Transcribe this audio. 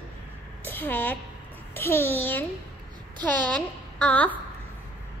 Cat can of.